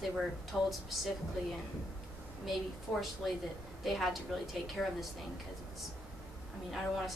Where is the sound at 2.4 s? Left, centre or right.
Centre.